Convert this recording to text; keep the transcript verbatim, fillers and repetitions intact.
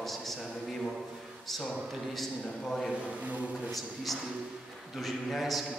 Saj sami vemo, so telesni napori, ampak mnogokrat so tisti doživljajski.